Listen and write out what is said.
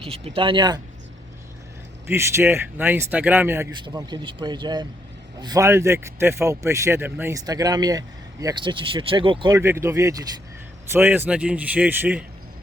Jakieś pytania? Piszcie na Instagramie, jak już to wam kiedyś powiedziałem. Waldek TVP7 na Instagramie. Jak chcecie się czegokolwiek dowiedzieć, co jest na dzień dzisiejszy.